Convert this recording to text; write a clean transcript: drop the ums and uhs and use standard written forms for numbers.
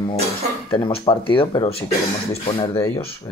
Tenemos partido, pero si queremos disponer de ellos.